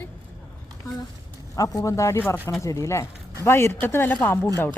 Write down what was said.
അപ്പൂപ്പന്താടി പറക്കണ ചെടി അല്ലേ? അപ്പൊ ഇരുട്ടത്ത് വല്ല പാമ്പും ഉണ്ടാവും.